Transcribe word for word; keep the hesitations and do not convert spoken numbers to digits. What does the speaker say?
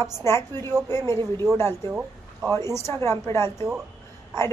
आप snack video पे मेरे वीडियो डालते हो और इंस्टाग्राम पे डालते हो। आई।